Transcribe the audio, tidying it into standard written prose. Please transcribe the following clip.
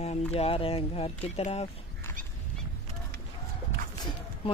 हम जा रहे हैं घर की तरफ।